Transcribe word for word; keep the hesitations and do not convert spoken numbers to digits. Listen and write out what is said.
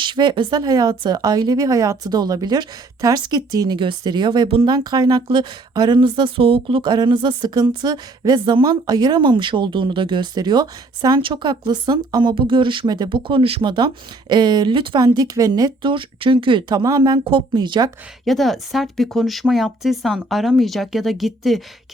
Ve özel hayatı, ailevi hayatı da olabilir, ters gittiğini gösteriyor ve bundan kaynaklı aranızda soğukluk, aranızda sıkıntı ve zaman ayıramamış olduğunu da gösteriyor. Sen çok haklısın ama bu görüşmede, bu konuşmada e, lütfen dik ve net dur. Çünkü tamamen kopmayacak ya da sert bir konuşma yaptıysan aramayacak ya da gitti.